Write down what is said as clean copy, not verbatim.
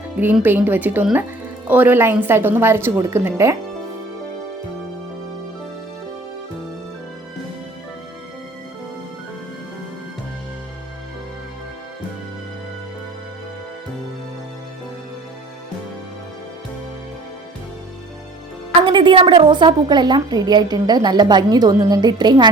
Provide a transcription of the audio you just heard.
Green paint വെച്ചിട്ടൊന്ന് ഓരോ ലൈൻസായിട്ടൊന്ന് വരച്ചു കൊടുക്കുന്നുണ്ട്. അങ്ങനെ ഇത് നമ്മുടെ റോസാപ്പൂക്കളെല്ലാം റെഡി ആയിട്ടുണ്ട്. നല്ല ഭംഗി തോന്നുന്നുണ്ട്. ഇത്രയും.